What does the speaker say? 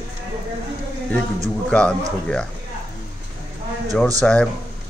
एक युग का अंत हो गया। जौहर साहब।